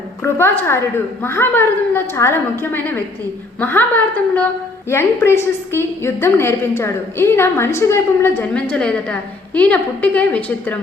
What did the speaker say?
కృపాచార్యుడు మహాభారతంలో చాలా ముఖ్యమైన వ్యక్తి. మహాభారతంలో యంగ్ ప్రీసెస్ కి యుద్ధం నేర్పించాడు. ఈయన మనిషి గర్భంలో జన్మించలేదట. ఈయన పుట్టికే విచిత్రం.